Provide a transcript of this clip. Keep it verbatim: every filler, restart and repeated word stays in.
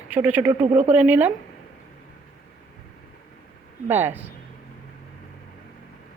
ছোটো ছোটো টুকরো করে নিলাম, ব্যাস।